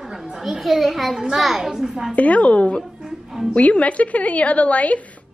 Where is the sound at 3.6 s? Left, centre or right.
Left.